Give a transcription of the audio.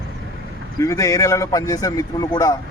వివిధ ఏరియాలలో పనిచేసే మిత్రులు కూడా.